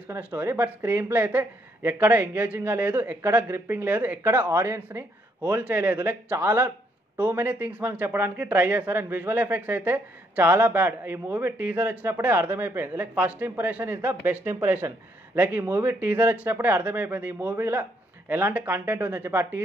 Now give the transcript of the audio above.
తీసుకున్న story. But screen play అయితే ఎక్కడ ఎంగేజింగ్గా లేదు, ఎక్కడ గ్రిప్పింగ్ లేదు, ఎక్కడ ఆడియన్స్ని హోల్డ్ చేయలేదు. లైక్ చాలా too many things మనకు చెప్పడానికి ట్రై చేస్తారు. And visual effects అయితే చాలా బ్యాడ్. ఈ మూవీ టీజర్ వచ్చినప్పుడే అర్థమైపోయింది. Like first impression is the best impression. Like ఈ మూవీ టీజర్ వచ్చినప్పుడే అర్థమైపోయింది ఈ మూవీలో ఎలాంటి కంటెంట్ ఉందని చెప్పి. ఆ.